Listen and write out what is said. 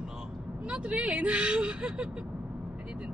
No. Not really, no. I didn't.